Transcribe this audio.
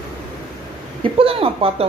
இப்போ தானே நான் பார்த்தேன்.